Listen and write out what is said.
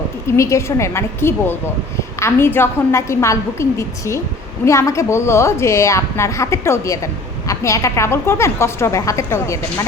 ইমিগ্রেশনের মানে কি বলবো, আমি যখন নাকি মাল বুকিং দিচ্ছি, উনি আমাকে বলল যে আপনার হাতেরটাও দিয়ে দেন, আপনি একা ট্রাভেল করবেন কষ্ট হবে, হাতেরটাও দিয়ে দেন। মানে।